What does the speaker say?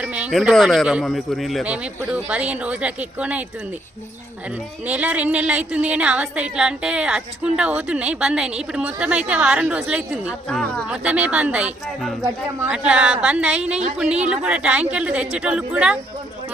ఎన్ని రోజులు అయ్యారమ్మా మీకు నీళ్ళు లేక? మేము ఇప్పుడు 15 రోజులకి ఎక్కువనే అవుతుంది. నెల 2 నెలలు అవుతుంది. కానీ అవస్థ ఇట్లా అంటే అచ్చుకుంటా పోతున్నాయి, బంద్ అయినాయి. ఇప్పుడు మొత్తం అయితే వారం రోజులు అవుతుంది మొత్తమే బంద్ అయ్యి. అట్లా బంద్ అయినాయి. ఇప్పుడు నీళ్లు కూడా ట్యాంకర్లు తెచ్చేటోళ్ళు కూడా.